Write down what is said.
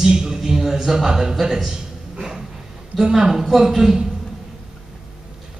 Ziduri din zăpadă, îl vedeți. Dormeam în corturi.